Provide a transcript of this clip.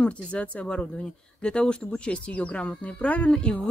Амортизация оборудования. Для того, чтобы учесть ее грамотно и правильно и